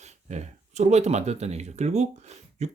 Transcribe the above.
예, 소르바이트 만들었다는 얘기죠. 결국